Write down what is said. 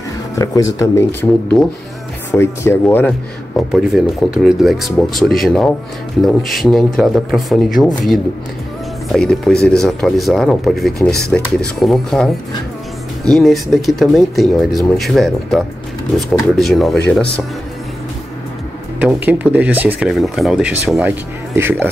Outra coisa também que mudou foi que agora, ó, pode ver, no controle do Xbox original não tinha entrada para fone de ouvido. Aí depois eles atualizaram, pode ver que nesse daqui eles colocaram. E nesse daqui também tem, ó, eles mantiveram, tá? Nos controles de nova geração. Então quem puder já se inscreve no canal, deixa seu like, deixa.